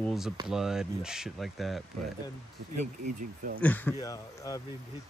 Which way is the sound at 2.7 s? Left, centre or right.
Right.